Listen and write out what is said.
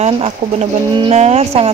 Aku bener-bener sangat.